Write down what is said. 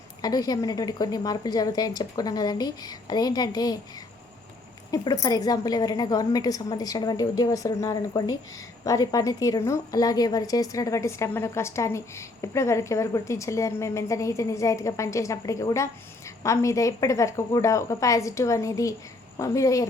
అనూహ్యమైనటువంటి కొన్ని మార్పులు జరుగుతాయని చెప్పుకున్నాం కదండి. అదేంటంటే ఇప్పుడు ఫర్ ఎగ్జాంపుల్ ఎవరైనా గవర్నమెంట్కి సంబంధించినటువంటి ఉద్యోగస్తులు ఉన్నారనుకోండి, వారి పనితీరును అలాగే వారు చేస్తున్నటువంటి శ్రమను, కష్టాన్ని ఇప్పటి వరకు ఎవరు గుర్తించలేదని, మేము ఎంత నీతి నిజాయితీగా పనిచేసినప్పటికీ కూడా మా మీద ఇప్పటి వరకు కూడా ఒక పాజిటివ్ అనేది మా మీద.